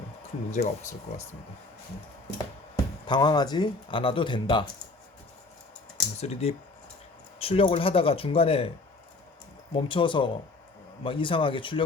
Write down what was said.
큰 문제가 없을 것 같습니다. 당황하지 않아도 된다. 3D 출력을 하다가 중간에 멈춰서 막 이상하게 출력.